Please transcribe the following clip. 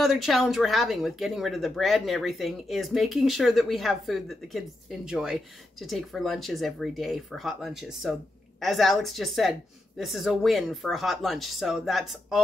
Another challenge we're having with getting rid of the bread and everything is making sure that we have food that the kids enjoy to take for lunches every day, for hot lunches. So as Alex just said, this is a win for a hot lunch. So that's